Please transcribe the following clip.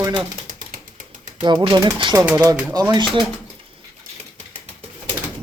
Oynar. Ya burada ne kuşlar var abi. Ama işte.